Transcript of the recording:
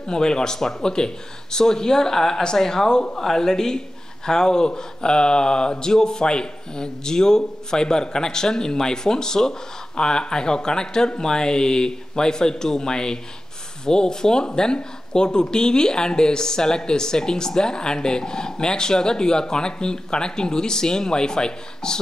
Mobile hotspot. Okay, so here as I have already have JioFiber connection in my phone, so I have connected my Wi-Fi to my phone. Then go to TV and select settings there and make sure that you are connecting to the same Wi-Fi.